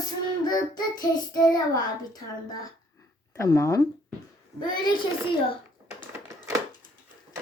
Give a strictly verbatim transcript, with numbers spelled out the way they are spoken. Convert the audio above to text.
Arasında da testere var bir tane daha. Tamam. Böyle kesiyor.